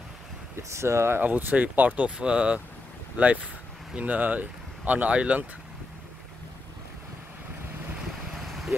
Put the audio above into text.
It's I would say part of life in on island.